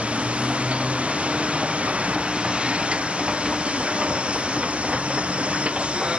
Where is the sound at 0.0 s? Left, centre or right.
Right.